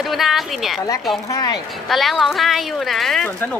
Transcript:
ดูหน้าสิเนี่ย ตอนแรกร้องไห้ ตอนแรกร้องไห้อยู่นะ สวนสนุก